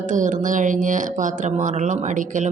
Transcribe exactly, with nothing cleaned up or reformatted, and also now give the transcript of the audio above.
തീർന്നു കഴിഞ്ഞ് പാത്രം മോറലും അടിക്കലും.